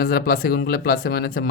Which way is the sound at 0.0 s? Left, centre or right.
Left.